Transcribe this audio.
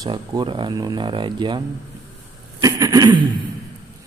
Sakur anu narajang.